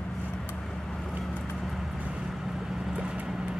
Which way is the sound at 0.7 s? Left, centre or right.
Centre.